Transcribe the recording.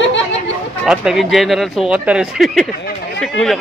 At naging general sukat na rin si Kuya.